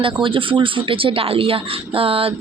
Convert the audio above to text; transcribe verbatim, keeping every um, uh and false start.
দেখো ওই যে ফুল ফুটেছে, ডালিয়া।